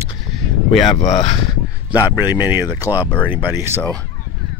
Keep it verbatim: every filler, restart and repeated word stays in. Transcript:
We have uh, not really many of the club or anybody, so.